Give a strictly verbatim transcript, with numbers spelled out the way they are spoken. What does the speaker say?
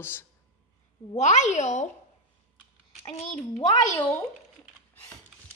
Wire. I need wire.